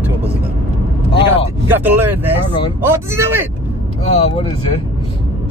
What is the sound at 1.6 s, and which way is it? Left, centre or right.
Speech, centre.